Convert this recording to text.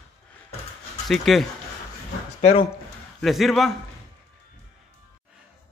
Así que espero les sirva.